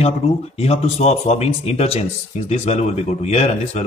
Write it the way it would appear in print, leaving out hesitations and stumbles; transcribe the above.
You have to do, you have to swap. Swap means interchange. Means this value will be go to here and this value.